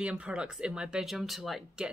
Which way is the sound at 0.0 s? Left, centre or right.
Centre.